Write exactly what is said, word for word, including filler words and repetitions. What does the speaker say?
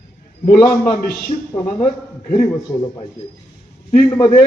मुलांना निश्चितपणानं घरी वसवलं पाहिजे. तीन मध्ये.